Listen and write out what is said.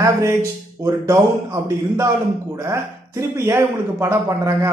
Average ஒரு down அப்படி இருந்தாலும் கூட திருப்பி ஏன் உங்களுக்கு படம் பண்றாங்க?